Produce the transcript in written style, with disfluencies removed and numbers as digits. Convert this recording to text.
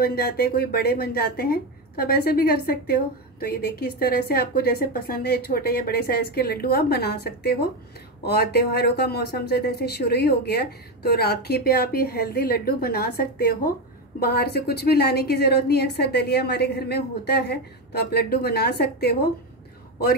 बन जाते हैं, कोई बड़े बन जाते हैं, तो आप ऐसे भी कर सकते हो। तो ये देखिए इस तरह से आपको जैसे पसंद है छोटे या बड़े साइज़ के लड्डू आप बना सकते हो। और त्योहारों का मौसम से जैसे शुरू ही हो गया, तो राखी पे आप ये हेल्दी लड्डू बना सकते हो। बाहर से कुछ भी लाने की ज़रूरत नहीं, अक्सर दलिया हमारे घर में होता है, तो आप लड्डू बना सकते हो। और